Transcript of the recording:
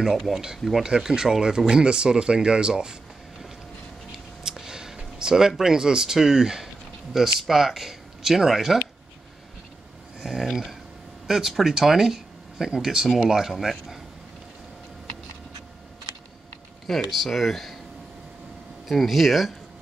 Not want. You want to have control over when this sort of thing goes off. So that brings us to the Spark generator, and it's pretty tiny. I think we'll get some more light on that. Okay, so in here